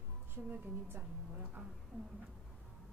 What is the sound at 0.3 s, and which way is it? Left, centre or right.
Speech, right.